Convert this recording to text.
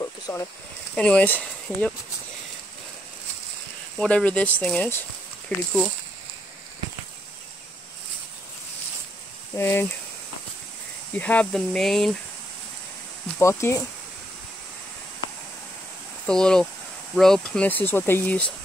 Focus on it. Anyways, yep. Whatever this thing is, pretty cool. And you have the main bucket, the little rope, and this is what they use.